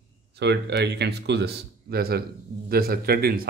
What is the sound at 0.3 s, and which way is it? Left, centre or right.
Speech, right.